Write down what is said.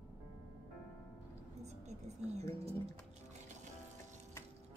맛있게 드세요. 네.